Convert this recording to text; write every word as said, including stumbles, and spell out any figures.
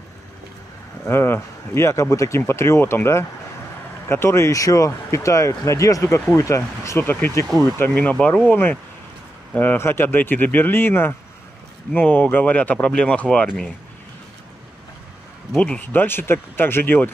э, якобы таким патриотам, да, которые еще питают надежду какую-то, что-то критикуют там Минобороны, э, хотят дойти до Берлина, но говорят о проблемах в армии. Будут дальше так, так же делать.